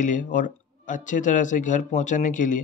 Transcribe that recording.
और अच्छे तरह से घर पहुंचाने के लिए।